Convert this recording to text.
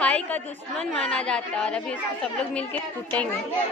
भाई का दुश्मन माना जाता है और अभी इसको सब लोग मिलके कूटेंगे।